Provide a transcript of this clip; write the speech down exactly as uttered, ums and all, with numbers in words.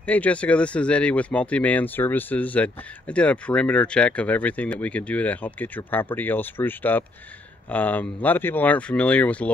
Hey Jessica, this is Eddie with Multiman Services. I, I did a perimeter check of everything that we can do to help get your property all spruced up. Um, a lot of people aren't familiar with